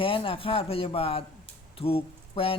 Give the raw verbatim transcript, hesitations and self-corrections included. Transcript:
ค้นอาฆาตพยาบาทถูกแฟน